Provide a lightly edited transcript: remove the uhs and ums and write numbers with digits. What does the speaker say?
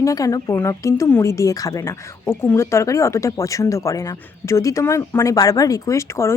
না কেন প্রণব কিন্তু মুড়ি দিয়ে খাবে না, ও কুমড়োর তরকারি অতটা পছন্দ করে না। যদি তোমার মানে বারবার রিকোয়েস্ট করো।